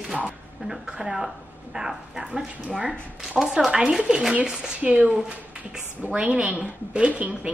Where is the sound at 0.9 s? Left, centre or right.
Centre.